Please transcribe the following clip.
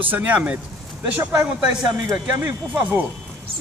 Saneamento. Deixa eu perguntar a esse amigo aqui, amigo, por favor.